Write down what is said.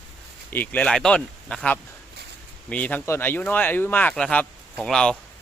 อีกหลาย ๆ ต้นนะครับ มีทั้งต้นอายุน้อยอายุมากนะครับ ของเรา